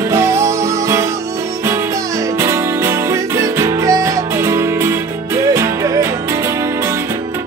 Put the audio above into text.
All the night we sit together, yeah, yeah.